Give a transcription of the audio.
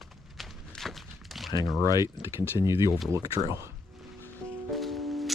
Hang a right to continue the Overlook Trail.